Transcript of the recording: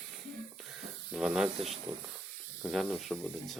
12 штук. Глянемо, що буде це.